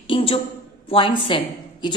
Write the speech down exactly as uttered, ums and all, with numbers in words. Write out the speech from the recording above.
इन जो पॉइंट्स है, ये जो।